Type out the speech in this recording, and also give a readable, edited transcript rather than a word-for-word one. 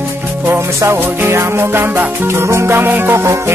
Omusawo lye yamugamba nti olunga mu nkoko.